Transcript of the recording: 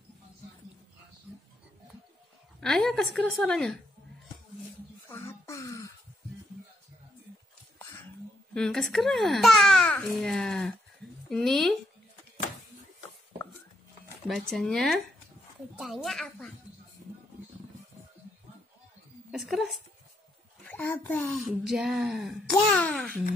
Ayo kasih keras suaranya. Apa? Kasih keras. Ta. Iya. Ini bacanya. Bacanya apa? Kasih keras. Apa? Ja. Ja.